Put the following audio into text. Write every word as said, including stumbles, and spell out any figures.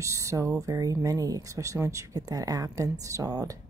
So very many, especially once you get that app installed.